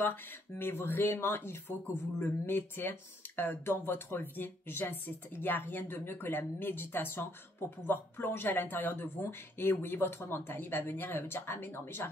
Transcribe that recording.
Mais vraiment, il faut que vous le mettez dans votre vie, j'insiste. Il n'y a rien de mieux que la méditation pour pouvoir plonger à l'intérieur de vous. Et oui, votre mental, il va venir et va vous dire, ah mais non, mais j'arrive.